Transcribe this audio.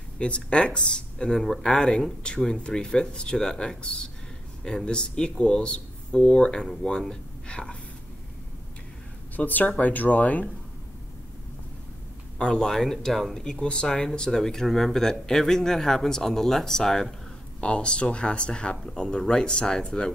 It's x, and then we're adding 2 3/5 to that x, and this equals 4 1/2. So let's start by drawing our line down the equal sign so that we can remember that everything that happens on the left side also has to happen on the right side so that